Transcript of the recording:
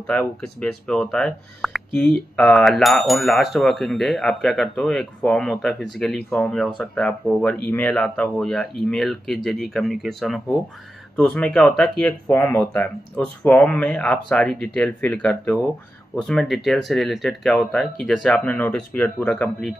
होता है वो किस बेस पे होता है कि on last working day आप क्या करते हो, एक फॉर्म होता है, फिजिकली फॉर्म, या हो सकता है आपको ओवर ईमेल आता हो या ईमेल के जरिए कम्युनिकेशन हो। तो उसमें क्या होता है कि एक फॉर्म होता है, उस फॉर्म में आप सारी डिटेल फिल करते हो। उसमें डिटेल से रिलेटेड क्या होता है कि जैसे आपने नोटिस पीरियड पूरा कंप्लीट।